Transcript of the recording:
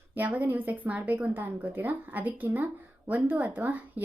ಯಾವಾಗ ನೀವು ಸೆಕ್ಸ್ ಮಾಡಬೇಕು ಅಂತ ಅನ್ಕೋತೀರಾ, ಅದಕ್ಕಿಂತ 1 ಅಥವಾ